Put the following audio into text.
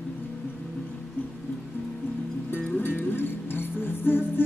(no speech)